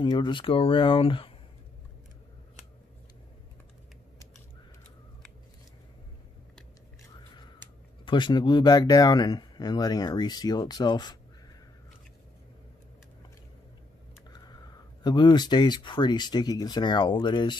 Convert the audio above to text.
And you'll just go around pushing the glue back down and letting it reseal itself. The glue stays pretty sticky considering how old it is.